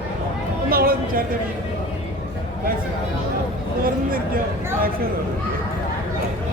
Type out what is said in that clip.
ഒന്ന് അവളെ ചേർത്ത് മാക്സിമം നിവർന്നിരിക്കുക, മാക്സിമം.